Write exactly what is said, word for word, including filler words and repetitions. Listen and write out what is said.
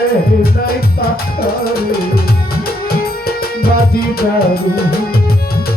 নাই পাখারে বাদি দারু।